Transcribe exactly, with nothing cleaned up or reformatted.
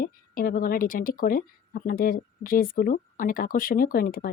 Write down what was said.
এভাবে গলার ডিজাইনটি করে আপনাদের ড্রেসগুলো অনেক আকর্ষণীয় করে নিতে পারেন।